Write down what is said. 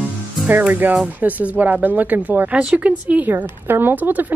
Here we go. This is what I've been looking for. As you can see here, there are multiple different